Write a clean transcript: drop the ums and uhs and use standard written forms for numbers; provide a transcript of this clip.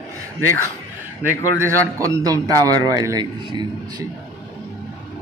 They call this one condom tower, why like this? See?